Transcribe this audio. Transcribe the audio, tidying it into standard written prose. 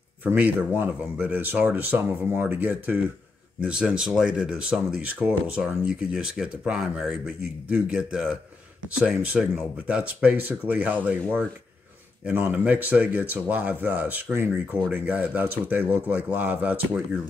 From either one of them. But as hard as some of them are to get to, and as insulated as some of these coils are, and you could just get the primary, but you do get the same signal. But that's basically how they work. And on the Micsig, it's a live screen recording. That's what they look like live. That's what you're